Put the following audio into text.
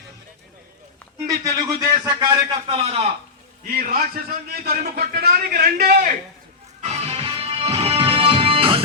తెలుగుదేశ కార్యకర్తలారా, ఈ రాక్షసుని తరిమి కొట్టడానికి రండి.